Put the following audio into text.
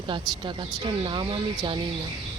গাছটার নাম আমি জানি না।